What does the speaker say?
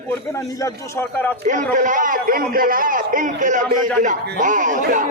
করবে না, নীলাজ্জ সরকার আজকে। ইনকলাব, ইনকলাব, ইনকলাব। আমরা জানি।